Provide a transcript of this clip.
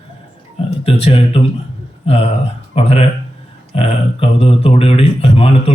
തീർച്ചയായിട്ടും വളരെ കൗതുകത്തോടുകൂടി അഭിമാനത്തോടു.